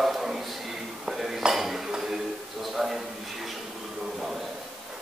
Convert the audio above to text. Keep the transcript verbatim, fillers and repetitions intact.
Komisji Rewizyjnej, kiedy zostanie w dniu dzisiejszym uzupełniony.